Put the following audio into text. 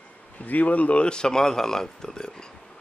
ಜೀವನದೊಳಗೆ ಸಮಾಧಾನ ಆಗ್ತದೆ.